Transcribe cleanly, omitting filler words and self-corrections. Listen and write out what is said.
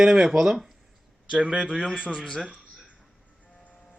Deneme yapalım. Cem Bey, duyuyor musunuz bizi?